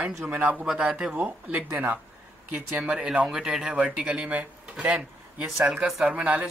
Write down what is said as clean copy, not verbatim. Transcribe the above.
जो मैंने आपको बताए थे वो लिख देना कि चेम्बर एलोंगेटेड है वर्टिकली में। Then ये सल्कस टर्मिनालिस।